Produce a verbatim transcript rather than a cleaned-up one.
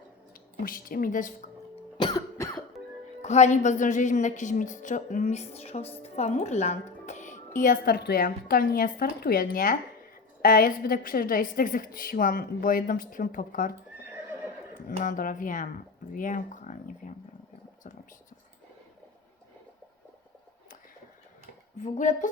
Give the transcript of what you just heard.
Musicie mi dać w... Kochani, chyba zdążyliśmy na jakieś mistrzo- mistrzostwa Murland. I ja startuję. Totalnie ja startuję, nie? E, ja sobie tak przejeżdżam, ja się tak zachwyciłam, bo jedną przed chwilą popcorn. No dobra, wiem. Wiem, kochani, wiem, wiem, wiem. Cofam się, cofam. W ogóle po